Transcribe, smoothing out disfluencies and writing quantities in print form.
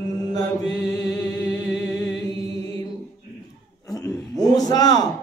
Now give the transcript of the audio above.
النبی۔ موسیٰ۔